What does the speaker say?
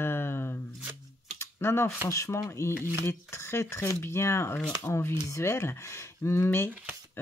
Non, non, franchement, il est très, très bien en visuel, mais...